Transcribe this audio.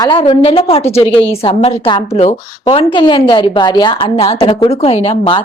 అలా 2 నెలల పాటు జరిగే ఈ సమ్మర్ క్యాంప్ లో పవన్ కళ్యాణ్ గారి భార్య అన్న తన కొడుకు అయిన